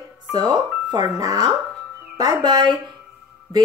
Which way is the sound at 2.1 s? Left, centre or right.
Right.